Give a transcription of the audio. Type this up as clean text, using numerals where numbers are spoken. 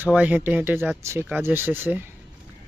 সবাই হেঁটে হেঁটে যাচ্ছে কাজের শেষে।